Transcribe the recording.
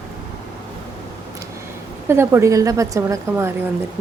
ഇപ്പോൾ ഇതാ പൊടികളുടെ പച്ചമണമൊക്കെ മാറി വന്നിട്ടുണ്ട്.